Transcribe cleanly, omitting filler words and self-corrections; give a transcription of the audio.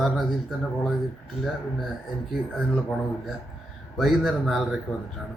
സാധാരണ ഇതിൽ തന്നെ ഫോളോ ചെയ്ത് കിട്ടില്ല. പിന്നെ എനിക്ക് അതിനുള്ള പണവുമില്ല. വൈകുന്നേരം 4:30-ക്ക് വന്നിട്ടാണ്.